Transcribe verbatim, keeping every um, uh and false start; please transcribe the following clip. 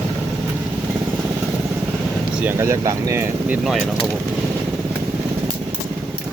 เสียงก็จะดังแน่นิดหน่อยเนาะครับผม